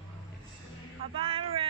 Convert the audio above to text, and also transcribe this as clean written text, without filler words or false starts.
好吧，Emery。